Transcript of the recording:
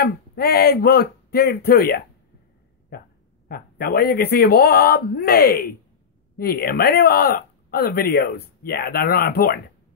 And we'll get it to you. That way you can see more of me. And many other videos. Yeah, that are not important.